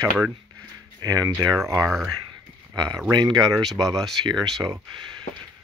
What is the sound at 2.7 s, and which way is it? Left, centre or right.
Speech, right.